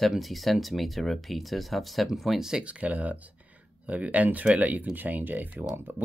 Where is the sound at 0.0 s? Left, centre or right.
Centre.